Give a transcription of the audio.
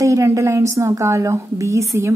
ഈ രണ്ട് ലൈൻസ് നോക്കാമല്ലോ, BCയും.